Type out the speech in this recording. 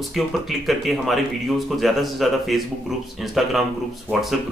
उसके ऊपर क्लिक करके हमारे वीडियोस को ज़्यादा से ज़्यादा Facebook groups, Instagram groups, WhatsApp।